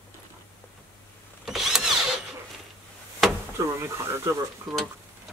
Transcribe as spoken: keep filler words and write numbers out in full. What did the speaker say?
这边没卡着，这边这边。